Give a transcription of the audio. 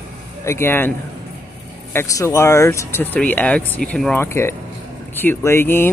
Again, extra large to 3X, you can rock it. Cute leggings.